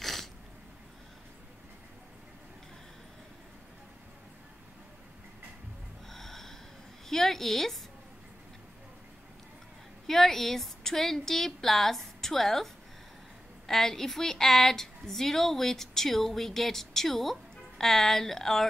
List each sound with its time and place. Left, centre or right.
0.0 s a sound: centre
6.0 s music: centre
7.1 s a woman's voice: centre
10.0 s a woman's voice: centre
13.7 s a woman's voice: centre